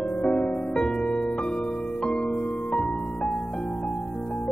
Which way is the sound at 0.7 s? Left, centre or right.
Centre.